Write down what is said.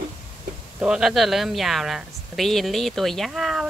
ตัวก็จะเริ่มยาวแล้วรีลี่ตัวยาว